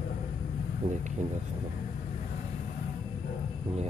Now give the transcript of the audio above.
देखिए दोस्तों, ये।